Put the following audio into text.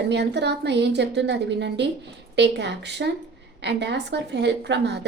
మీ అంతరాత్మ ఏం చెప్తుందో అది వినండి. Take action and ask for help from others.